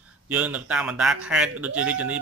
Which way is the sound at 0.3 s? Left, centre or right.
Centre.